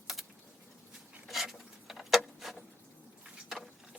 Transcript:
(no speech)